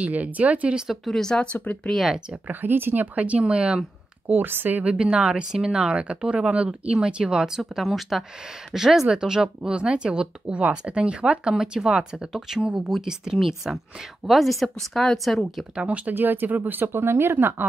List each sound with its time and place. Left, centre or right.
0.0 s speech: right
1.0 s speech: centre
1.5 s speech: left
2.6 s speech: right
3.2 s speech: right
4.3 s speech: right
4.8 s a woman's voice: centre
15.7 s speech: right
16.2 s speech: right
17.0 s speech: right